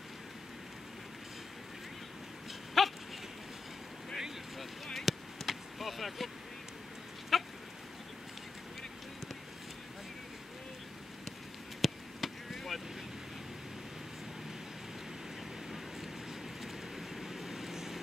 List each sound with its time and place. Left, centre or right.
2.8 s dog: centre
4.9 s a sound: centre
7.3 s goat: centre
11.8 s chop: centre
16.6 s vehicle: centre